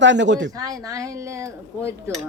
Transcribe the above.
তাই নে কইতে। ছাই না হইলে কইতো।